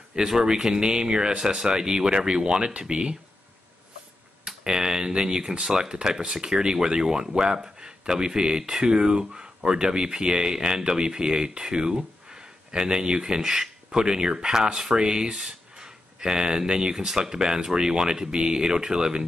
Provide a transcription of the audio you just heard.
Is where we can name your SSID whatever you want it to be. And then you can select the type of security, whether you want WEP, WPA2, or WPA and WPA2. And then you can put in your passphrase, and then you can select the bands where you want it to be 802.11